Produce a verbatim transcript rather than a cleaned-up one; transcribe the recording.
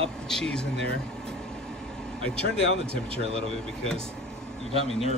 Up the cheese in there. I turned down the temperature a little bit because you got me nervous.